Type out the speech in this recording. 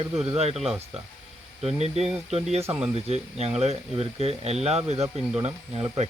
ദുരിതമായിട്ടുള്ള അവസ്ഥ. 2020യെ സംബന്ധിച്ച് ഞങ്ങൾ ഇവർക്ക് എല്ലാവിധ പിന്തുണയും ഞങ്ങൾ.